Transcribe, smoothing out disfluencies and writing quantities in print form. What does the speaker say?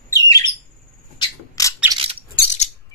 (no speech)